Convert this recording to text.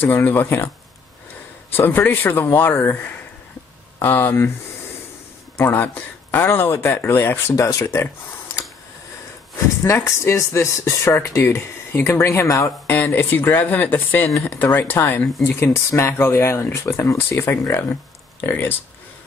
To go into the volcano. So I'm pretty sure the water, or not. I don't know what that really actually does right there. Next is this shark dude. You can bring him out, and if you grab him at the fin at the right time, you can smack all the islanders with him. Let's see if I can grab him. There he is.